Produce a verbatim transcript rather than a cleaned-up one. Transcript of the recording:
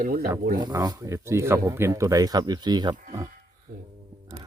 ครับผมเอา FC ครับผมเห็นตัวใดครับ FC ครับอ่ะ